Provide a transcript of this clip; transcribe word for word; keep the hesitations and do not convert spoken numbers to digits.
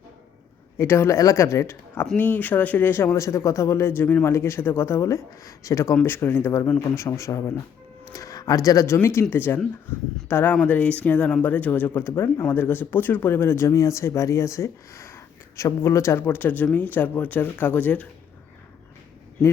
এটা হলো এলাকার রেট। আপনি সরাসরি এসে আমাদের সাথে কথা বলে, জমির মালিকের সাথে কথা বলে সেটা কম বেশ করে নিতে পারবেন, কোনো সমস্যা হবে না। আর যারা জমি কিনতে চান তারা আমাদের এই স্ক্রিনে দেওয়া নাম্বারে যোগাযোগ করতে পারেন। আমাদের কাছে প্রচুর পরিমাণে জমি আছে, বাড়ি আছে, সবগুলো চার পর্চার জমি, চার পর্চার কাগজের।